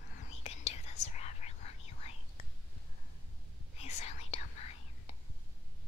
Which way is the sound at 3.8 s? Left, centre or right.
Left.